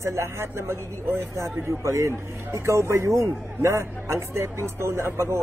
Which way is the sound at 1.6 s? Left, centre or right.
Right.